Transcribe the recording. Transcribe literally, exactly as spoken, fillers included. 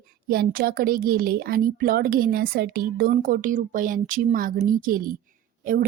यांच्याकडे गेले आणि प्लॉट घेण्यासाठी दोन कोटी रुपयांची मागणी केली. एवढे.